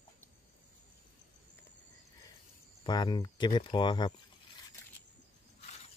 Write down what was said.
ปานเก็บเห็ดเผาะครับ